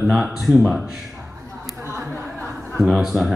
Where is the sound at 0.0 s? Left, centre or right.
Centre.